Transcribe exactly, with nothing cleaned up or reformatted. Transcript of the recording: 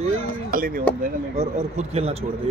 खाली नहीं होने देगा। और और खुद खेलना छोड़ दे।